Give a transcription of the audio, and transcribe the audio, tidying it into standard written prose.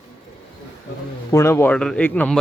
पूर्ण बॉर्डर एक नंबर.